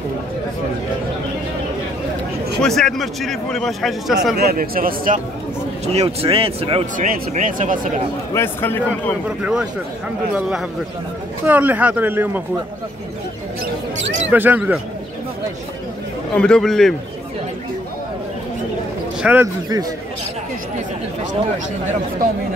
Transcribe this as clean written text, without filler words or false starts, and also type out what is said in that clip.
خويا سعد مر التليفون بغى شي حاجة يتصل بك. 06 98 97 70 07. الله يسخر لكم. مبروك العواشر. الحمد لله الله يحفظك. الطيور اللي حاضرين اليوم أخويا باش نبداو بالليم. شحال هاد الفيس؟ كاين شي الفيس 120 درهم في طومينه.